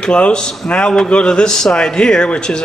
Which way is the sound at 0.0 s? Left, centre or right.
Centre.